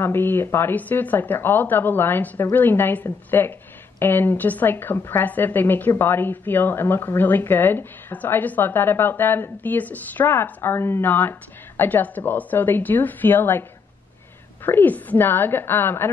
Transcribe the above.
Abercrombie bodysuits. Like, they're all double lined, so they're really nice and thick and just like compressive. They make your body feel and look really good. So I just love that about them. These straps are not adjustable, so they do feel like pretty snug. I don't